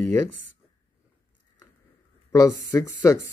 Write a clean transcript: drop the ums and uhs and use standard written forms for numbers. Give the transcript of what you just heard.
X plus 6x.